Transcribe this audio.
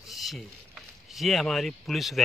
ये हमारी पुलिस।